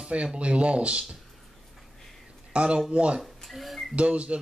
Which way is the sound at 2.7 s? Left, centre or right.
Centre.